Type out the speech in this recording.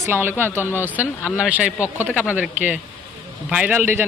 আসসালামু আলাইকুম, আমি তন্ময় হোসেন আন্নামে শাহী পক্ষ থেকে আপনাদেরকে ভাইরাল ডিজাইন।